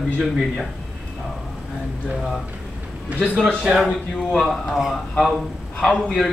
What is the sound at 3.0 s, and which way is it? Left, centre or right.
Speech, right.